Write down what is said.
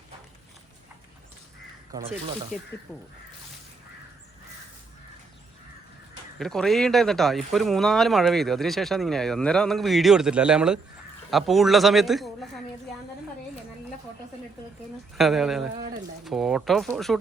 Colourful. ചെത്തിപ്പൂവ്. ഇവിടെ കുറേ ഉണ്ടായിരുന്നു കേട്ടോ. ഇപ്പോൾ ഒരു മൂന്നാല് മഴ പെയ്തു, അതിനുശേഷം ഇങ്ങനെ ആയത്. അന്നേരം നമുക്ക് വീഡിയോ എടുത്തിട്ടില്ല അല്ലേ നമ്മള് ആ പൂവുള്ള സമയത്ത്? ഉള്ള സമയത്ത് ഞാൻ തന്നെ പറയില്ലേ, നല്ല ഫോട്ടോസ് എല്ലാം എടുത്ത് വെക്കുന്ന. അതെ അതെ അതെ ഫോട്ടോ ഷൂട്ട്.